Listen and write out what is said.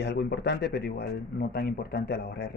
Es algo importante, pero igual no tan importante a la hora de